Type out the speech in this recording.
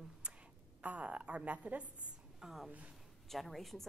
are Methodists, generations.